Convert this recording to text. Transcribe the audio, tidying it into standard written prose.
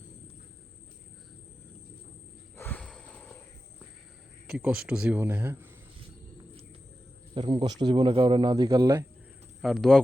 কি কষ্ট জীবনে, হ্যাঁ, এরকম কষ্ট জীবনে কারোর না দিক আল্লাহ। আর দোয়া।